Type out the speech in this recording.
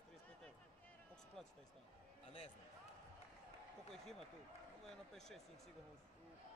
35 eura. Koliko se plaća taj stan? A ne znam. Koliko ih ima tu? Ima jedno 5-6 njih sigurno u.